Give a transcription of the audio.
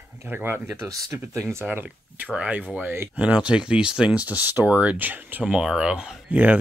I gotta go out and get those stupid things out of the driveway. And I'll take these things to storage tomorrow. Yeah,